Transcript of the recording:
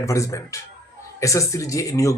Advertisement, এসএসসির যে নিয়োগ।